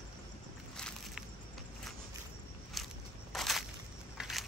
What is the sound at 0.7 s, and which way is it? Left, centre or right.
Crushing, centre.